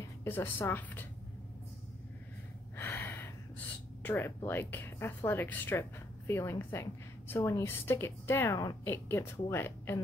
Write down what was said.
is a soft strip, like athletic strip feeling thing. So when you stick it down, it gets wet and